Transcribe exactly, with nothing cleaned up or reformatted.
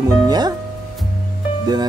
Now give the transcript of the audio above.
Umumnya dengan.